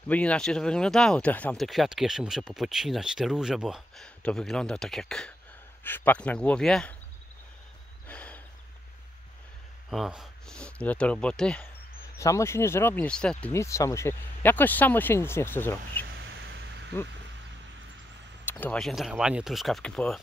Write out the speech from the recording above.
By inaczej to wyglądało. Tamte kwiatki jeszcze muszę popodcinać, te róże, bo to wygląda tak jak szpak na głowie. O, ile to roboty. Samo się nie zrobi niestety, nic samo się, jakoś samo się nic nie chce zrobić. To właśnie tak ładnie truskawki.